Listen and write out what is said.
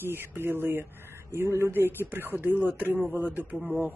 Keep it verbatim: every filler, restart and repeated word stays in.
Їх пліли, і люди, які приходили, отримували допомогу.